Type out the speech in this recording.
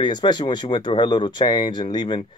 Especially when she went through her little change and leaving.